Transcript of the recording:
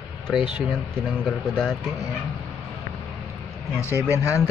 Presyo niyan, tinanggal ko dati. Ayan. Ayan, 700.